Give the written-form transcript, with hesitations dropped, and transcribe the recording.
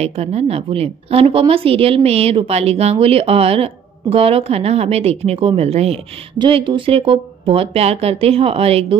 करना ना भूलें। अनुपमा सीरियल में रूपाली गांगुली और गौरव खन्ना हमें देखने को मिल रहे हैं, जो एक दूसरे को बहुत प्यार करते हैं और एक